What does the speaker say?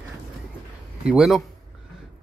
Y bueno,